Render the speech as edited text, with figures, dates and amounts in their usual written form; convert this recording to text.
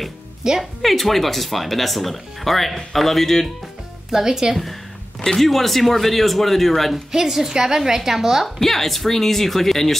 Yep. Hey, 20 bucks is fine, but that's the limit. All right, I love you, dude. Love you too. If you want to see more videos, what do they do, Ryden? Hit the subscribe button right down below. Yeah, it's free and easy. You click it and you're